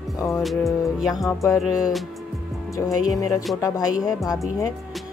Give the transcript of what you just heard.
और यहाँ पर जो है ये मेरा छोटा भाई है, भाभी है।